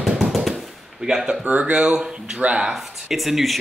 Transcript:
We got the Ergo Draft. It's a new chair.